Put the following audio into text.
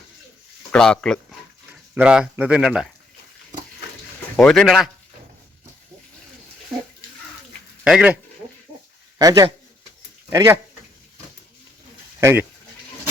ക്ലാക്കള് എന്താടാ ഇന്ന് തിന്നണ്ടേ? പോയി തിന്നടാ. എനിക്കേ എനിക്കേ എനിക്ക് എനിക്ക്.